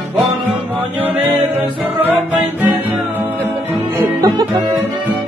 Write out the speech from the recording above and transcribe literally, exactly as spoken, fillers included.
Con un moño negro en su ropa interior.